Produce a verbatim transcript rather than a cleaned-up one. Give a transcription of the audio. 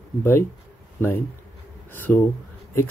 by nine. So x.